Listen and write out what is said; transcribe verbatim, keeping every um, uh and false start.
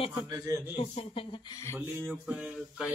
मानने जे नहीं भले ऊपर।